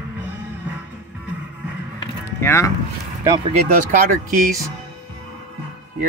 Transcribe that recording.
You know, don't forget those cotter keys.